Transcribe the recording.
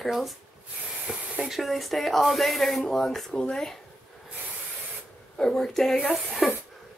Curls. Make sure they stay all day during the long school day. Or work day, I guess.